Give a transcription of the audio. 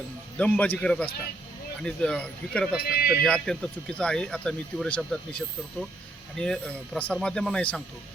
दमबाजी करत असतात आणि हे करत असतात, तर हे अत्यंत चुकीचं आहे. आता मी तीव्र शब्दात निषेध करतो आणि प्रसारमाध्यमांनाही सांगतो.